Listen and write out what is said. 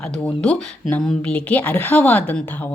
ಅದು ಒಂದು ನಂಬಲಿಕ್ಕೆ ಅರ್ಹವಾದಂತಹ.